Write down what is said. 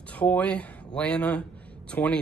Toylanta 20.